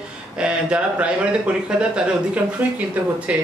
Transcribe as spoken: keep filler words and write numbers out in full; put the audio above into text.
যারা প্রাইমারিতে পরীক্ষা দেয় তাদের অধিকাংশই কিন্তু হচ্ছে।